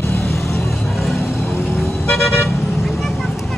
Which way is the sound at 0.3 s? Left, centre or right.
Left.